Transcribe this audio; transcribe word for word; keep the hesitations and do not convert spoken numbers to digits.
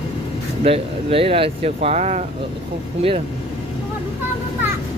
Đấy, đấy là chìa khóa, không không biết rồi.